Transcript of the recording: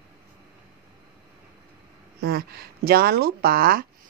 Nah, jangan lupa.